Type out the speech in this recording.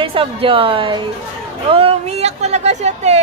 Tears of joy. Oh, umiyak talaga siya, te.